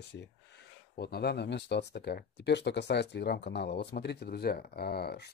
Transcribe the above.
России. Вот на данный момент ситуация такая. Теперь, что касается телеграм-канала. Вот смотрите, друзья,